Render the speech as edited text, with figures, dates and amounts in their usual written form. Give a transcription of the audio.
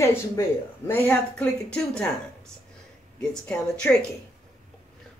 Bell. May have to click it 2 times. Gets kind of tricky.